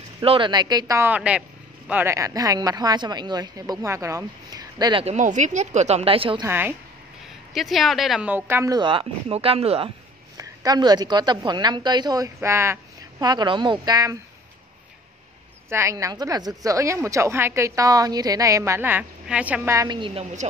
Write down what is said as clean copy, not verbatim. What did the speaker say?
Lô đợt này cây to đẹp, bảo đại hành mặt hoa cho mọi người. Bông hoa của nó. Đây là cái màu VIP nhất của dòng đai châu Thái. Tiếp theo đây là màu cam lửa, màu cam lửa. Cam lửa thì có tầm khoảng 5 cây thôi và hoa của nó màu cam. Ra ánh nắng rất là rực rỡ nhé. Một chậu hai cây to như thế này em bán là 230.000 đồng một chậu.